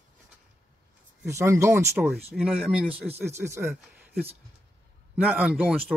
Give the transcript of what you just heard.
It's ongoing stories. You know what I mean? It's not ongoing stories.